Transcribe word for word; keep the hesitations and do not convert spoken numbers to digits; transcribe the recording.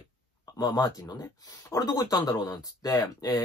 まあ、マーティンのね。あれどこ行ったんだろうなんつって、えー。